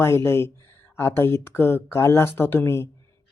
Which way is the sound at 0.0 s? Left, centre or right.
Left.